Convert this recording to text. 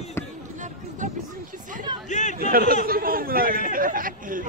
Bizimkiler kızda bizimkisi. Yarası mı amına koyayım?